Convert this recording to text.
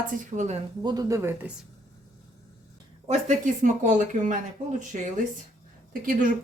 Хвилин. Буду дивитись. Ось такі смаколики у мене получились. Такі дуже.